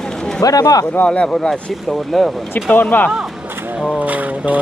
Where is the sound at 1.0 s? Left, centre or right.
Centre.